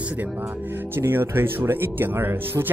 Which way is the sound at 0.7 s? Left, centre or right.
Right.